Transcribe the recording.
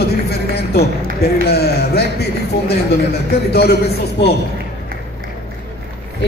Di riferimento per il rugby, diffondendo nel territorio questo sport.